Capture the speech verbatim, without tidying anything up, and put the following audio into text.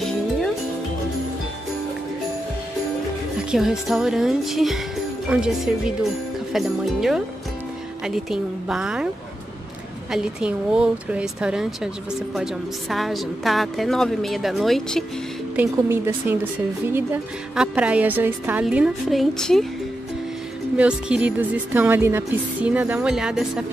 Aqui é o restaurante onde é servido café da manhã. Ali tem um bar. Ali tem um outro restaurante onde você pode almoçar, jantar até nove e meia da noite. Tem comida sendo servida. A praia já está ali na frente. Meus queridos estão ali na piscina. Dá uma olhada essa